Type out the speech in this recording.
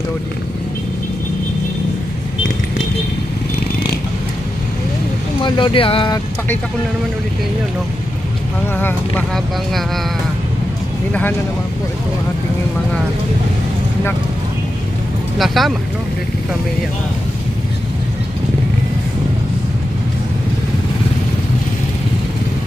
Lodi. Ayan, ito mga Lodi, at pakita ko na naman ulit sa inyo, no? Ang mahabang hinahan na naman po itong ating mga nasama, no? Dito sa may